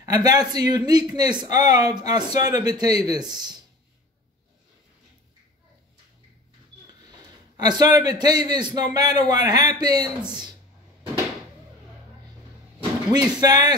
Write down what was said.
And that's the uniqueness of Asara B'Teves. Asara B'Teves, no matter what happens, we fast.